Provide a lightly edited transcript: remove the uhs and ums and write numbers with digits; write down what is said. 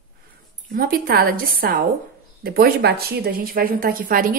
Uma pitada de sal. Depois de batido, a gente vai juntar aqui farinha